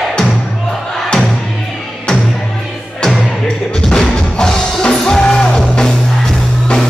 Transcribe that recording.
Pěkně.